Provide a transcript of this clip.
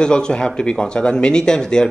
Also have to be concerned, and many times they are.